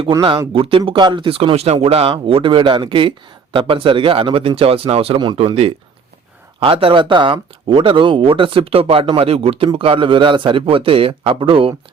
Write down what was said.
లేకున్నా గుర్తింపు కార్డులు తీసుకొని వచ్చినా కూడా ఓటు వేయడానికి తప్పనిసరిగా అనుమతించవలసిన అవసరం ఉంటుంది. ఆ తర్వాత ఓటరు ఓటర్ స్లిప్తో పాటు మరియు గుర్తింపు కార్డుల వివరాలు సరిపోతే అప్పుడు.